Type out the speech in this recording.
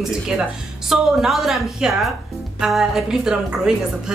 Together. So now that I'm here, I believe that I'm growing as a person.